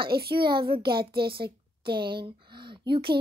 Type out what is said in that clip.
If you ever get this thing, you can.